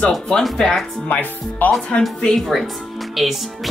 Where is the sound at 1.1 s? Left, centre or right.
Left.